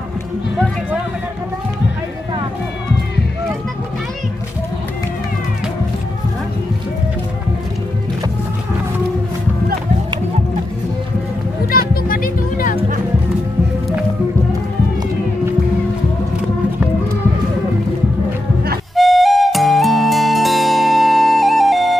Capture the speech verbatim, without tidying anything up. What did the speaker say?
Udah tuh tadi tuh udah.